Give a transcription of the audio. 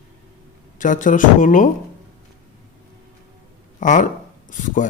4 4 16 আর square.